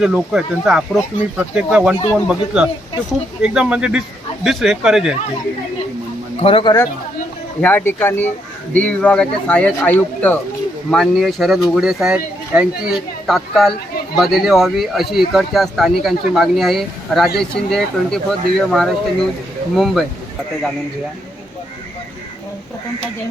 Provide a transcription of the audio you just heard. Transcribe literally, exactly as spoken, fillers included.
जे लोक आहेत त्यांचा आक्रोश तुम्ही प्रत्येकदा one two one बघितलं ते खूप एकदम म्हणजे डिस डिसएनकरेज आहे ते. खरोखरच ह्या ठिकाणी डी विभागाचे सहाय्यक आयुक्त माननीय शरद उघडे साहेब यांची तात्काळ बदली व्हावी अशी इकडच्या स्थानिकांची मागणी आहे. Rajesh Shinde, twenty four Divya Maharashtra news, Mumbai. आता जाणून घेऊया. प्रथमतः जय.